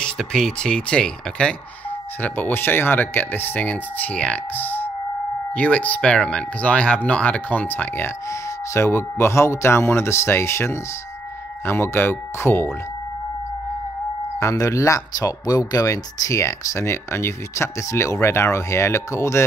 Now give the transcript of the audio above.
The PTT, okay? So, but we'll show you how to get this thing into TX. You experiment, because I have not had a contact yet. So we'll hold down one of the stations and we'll go call. And the laptop will go into TX. And if you tap this little red arrow here, look at all the